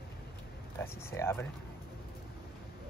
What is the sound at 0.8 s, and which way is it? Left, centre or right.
Speech, centre.